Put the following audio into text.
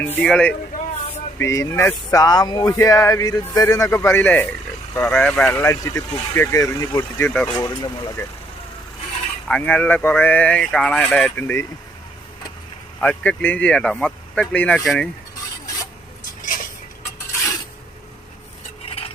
വണ്ടികള്, പിന്നെ സാമൂഹ്യ വിരുദ്ധരെന്നൊക്കെ പറയില്ലേ, കുറേ വെള്ളം അടിച്ചിട്ട് കുപ്പിയൊക്കെ എറിഞ്ഞ് പൊട്ടിച്ചിട്ടോ റോഡിന്റെ മുകളിലൊക്കെ. അങ്ങനെയുള്ള കുറേ കാണാനിടയായിട്ടുണ്ട്. അതൊക്കെ ക്ലീൻ ചെയ്യാട്ടോ, മൊത്തം ക്ലീൻ ആക്കാണ്.